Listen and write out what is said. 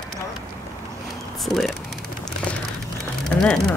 It's lit. And then